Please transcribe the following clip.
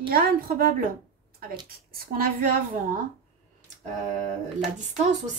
Il y a une probable, avec ce qu'on a vu avant, hein, la distance aussi.